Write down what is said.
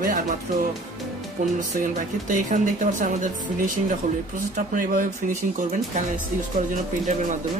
আর মাত্র 15 সেকেন্ড বাকি। তো এখানে দেখতে পাচ্ছেন আমাদের ফিনিশিংটা হলো। এই প্রসেসটা আপনারা এভাবে ফিনিশিং করবেন কালার ইউজ করার জন্য পেন্ট অ্যাপের মাধ্যমে।